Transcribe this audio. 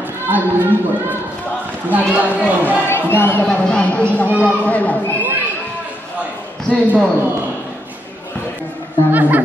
Ali Ikot. Ginagawa ito. Hinahanap na papasahan. Casey nakuha ang bola. Same ball.